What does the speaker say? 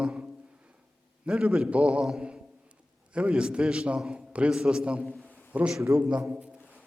Не любить Бога, егоїстична, пристрасна, грошолюбна.